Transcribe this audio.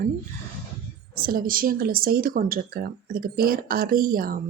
சில விஷயங்களை செய்து கொண்டிருக்கிறோம். அதுக்கு பேர் அறியாமை.